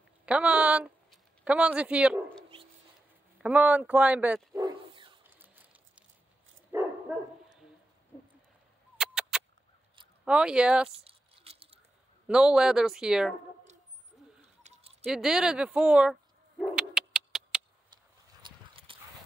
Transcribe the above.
Come on. Come on, Zephyr. Come on, climb it. Oh, yes. No ladders here. You did it before.